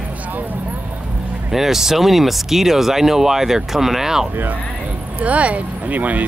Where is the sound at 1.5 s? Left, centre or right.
Centre.